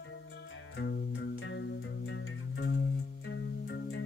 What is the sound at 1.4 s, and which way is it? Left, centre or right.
Music, left.